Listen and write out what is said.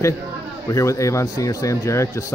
Okay, we're here with Avon Senior Sam Jirik, just